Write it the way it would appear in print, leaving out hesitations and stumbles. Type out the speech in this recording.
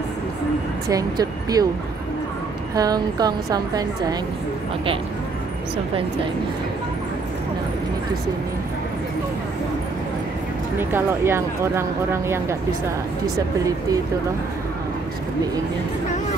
請出票，香港身份證 pakai 身份證. Nah, ini di sini. Ini kalau yang orang-orang yang nggak bisa disability itu loh, seperti ini.